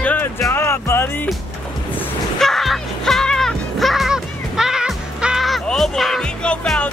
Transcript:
Good job, buddy. Oh boy, Nico found